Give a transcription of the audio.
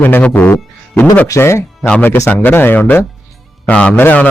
പിന്നെ അങ്ങ് പോകും. ഇന്ന് പക്ഷേ അമ്മയ്ക്ക് സങ്കടമായതുകൊണ്ട് അന്നേരമാണ്.